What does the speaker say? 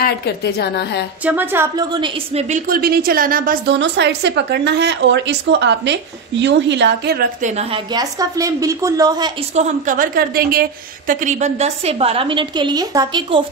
Add करते जाना है। चम्मच आप लोगों ने इसमें बिल्कुल भी नहीं चलाना, बस दोनों साइड से पकड़ना है और इसको आपने यूं हिला के रख देना है। गैस का फ्लेम बिल्कुल लो है। इसको हम कवर कर देंगे तकरीबन 10 से 12 मिनट के लिए, ताकि कोफ्ते।